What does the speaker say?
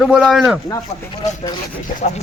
બોલાવે ને. ના, પછી બોલાવ, શરમ.